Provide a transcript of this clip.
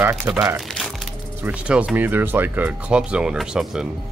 Back to back, which tells me there's like a clump zone or something.